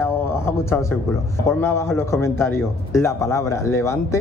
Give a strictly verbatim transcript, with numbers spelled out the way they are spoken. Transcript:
Os ha gustado seguro. Ponme abajo en los comentarios la palabra levante.